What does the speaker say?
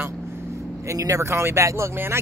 And you never call me back. Look, man, I